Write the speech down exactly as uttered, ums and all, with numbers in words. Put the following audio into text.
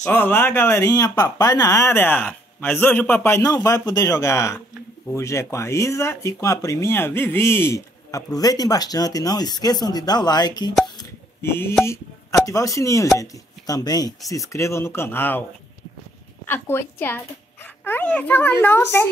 Olá, galerinha, papai na área! Mas hoje o papai não vai poder jogar. Hoje é com a Isa e com a priminha Vivi. Aproveitem bastante, não esqueçam de dar o like e ativar o sininho, gente. E também se inscrevam no canal. A coitada. Ai, essa é uma nova.